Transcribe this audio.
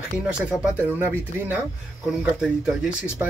Imagino ese zapato en una vitrina con un cartelito JC.